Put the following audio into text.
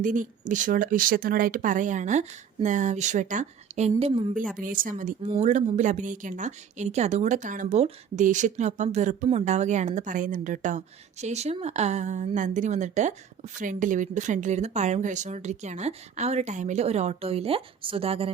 നന്ദിനി വിശ്വത്തിനോടായിട്ട് പറയാണ്, വിശ്വേട്ട എന്റെ മുമ്പിൽ അഭിനയിച്ചാൽ മതി, മോളുടെ മുമ്പിൽ അഭിനയിക്കേണ്ട, എനിക്ക് അതുകൂടെ കാണുമ്പോൾ ദേഷ്യത്തിനൊപ്പം വെറുപ്പും ഉണ്ടാവുകയാണെന്ന് പറയുന്നുണ്ട് കേട്ടോ. ശേഷം നന്ദിനി വന്നിട്ട് വീടിന്റെ ഫ്രണ്ടിലിരുന്ന് പഴം കഴിച്ചുകൊണ്ടിരിക്കുകയാണ്. ആ ഒരു ടൈമിൽ ഒരു ഓട്ടോയിൽ സുധാകരൻ.